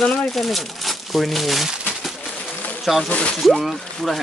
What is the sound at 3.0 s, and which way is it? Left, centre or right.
Speech, left.